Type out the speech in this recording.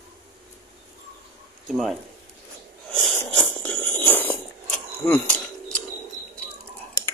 Xin mời.